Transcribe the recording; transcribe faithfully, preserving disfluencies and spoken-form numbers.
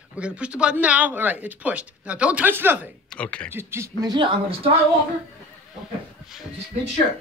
We're gonna push the button now. All right, it's pushed. Now don't touch nothing. Okay. Just, just make sure. I'm gonna start over. Okay. Just make sure.